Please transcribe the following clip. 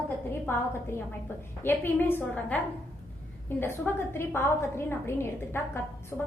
கத்திரி பாவக்கத்திரி அமைப்பு எப்பயுமே சொல்றாங்க. இந்த சுபகத்திரி பாவக்கத்திரின்னு அப்படின்னு எடுத்துக்கிட்டா சுப